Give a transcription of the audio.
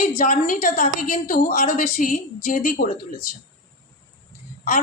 এই জার্নিটা তাকে কিন্তু আরও বেশি জেদি করে তুলেছে।